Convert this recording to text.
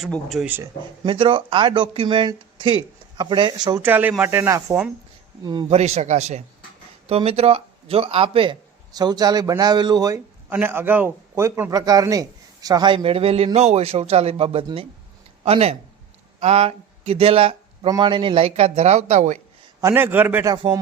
Book જોઈશે. મિત્રો, આ ડોક્યુમેન્ટથી આપણે શૌચાલય માટેના ફોર્મ ભરી શકાશે. તો મિત્રો, જો આપે શૌચાલય બનાવેલું હોય અને અગાઉ કોઈ પણ પ્રકારની સહાય મેળવેલી ન હોય શૌચાલય બાબતની અને આ કીધેલા પ્રમાણેની લાયકાત ધરાવતા હોય અને ઘર બેઠા ફોર્મ.